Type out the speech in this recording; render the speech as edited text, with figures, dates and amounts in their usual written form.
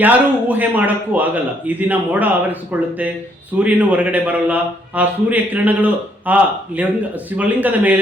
ಯಾರೂ ಊಹೆ ಮಾಡೋಕ್ಕೂ ಆಗಲ್ಲ. ಈ ದಿನ ಮೋಡ ಆವರಿಸಿಕೊಳ್ಳುತ್ತೆ, ಸೂರ್ಯನು ಹೊರಗಡೆ ಬರಲ್ಲ. ಆ ಸೂರ್ಯ ಕಿರಣಗಳು ಆ ಶಿವಲಿಂಗದ ಮೇಲೆ.